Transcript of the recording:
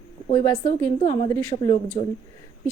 ওই বাসেও কিন্তু আমাদেরই সব লোকজন।